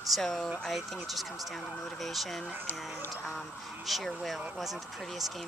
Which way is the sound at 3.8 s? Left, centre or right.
Centre.